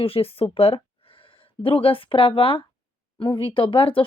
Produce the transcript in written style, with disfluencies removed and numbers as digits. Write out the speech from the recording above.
Już jest super. Druga sprawa, mówi to bardzo.